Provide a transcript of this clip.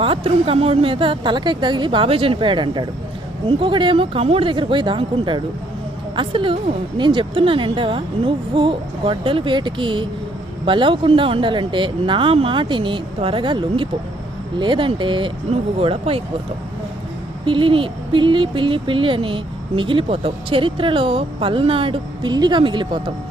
Bathroom commode మీద తలకాయకి తగిలి బాబాయ్ చనిపోయాడు అంటాడు. ఇంకొకడేమో కమోడ్ దగ్గర పోయి దాంకుంటాడు. అసలు నేను చెప్తున్నానంటావా, నువ్వు గొడ్డలి వేటికి బలవకుండా ఉండాలంటే నా మాటిని త్వరగా లొంగిపో, లేదంటే నువ్వు కూడా పైకి పోతావు. పిల్లిని పిల్లి పిల్లి పిల్లి అని మిగిలిపోతావు. చరిత్రలో పల్నాడు పిల్లిగా మిగిలిపోతావు.